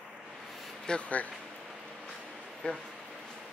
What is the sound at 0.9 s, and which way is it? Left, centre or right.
Speech, left.